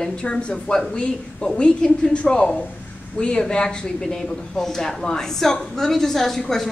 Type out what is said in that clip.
In terms of what we can control, we have actually been able to hold that line. So let me just ask you a question.